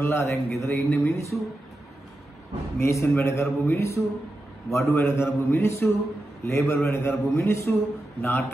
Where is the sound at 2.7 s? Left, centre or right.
Left.